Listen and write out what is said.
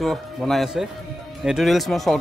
বনাই আছে। এইটো ৰিলচ মই শ্বৰ্ট।